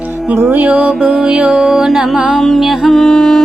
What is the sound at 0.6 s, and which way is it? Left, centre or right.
Music, right.